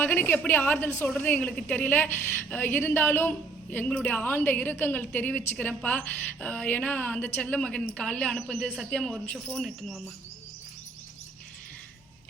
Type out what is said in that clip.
மகனுக்கு எப்படி ஆறுதல் சொல்கிறது எங்களுக்கு தெரியல. இருந்தாலும் எங்களுடைய ஆழ்ந்த இரக்கங்கள் தெரிவிச்சுக்கிறேன்ப்பா. ஏன்னா அந்த செல்ல மகன் காலையில் அனுப்புந்து. சத்தியம்மா ஒரு நிமிஷம் ஃபோன் எடுத்துன்னு வாம்மா.